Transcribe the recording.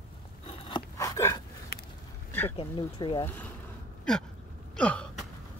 Freaking nutria.